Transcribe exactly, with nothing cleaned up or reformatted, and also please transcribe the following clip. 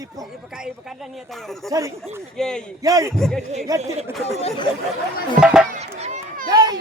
இப்போ. இப்ப க- இப்ப கரெக்டா நீ தான். சரி. ஏழு. ஏழு, எட்டு. டேய்.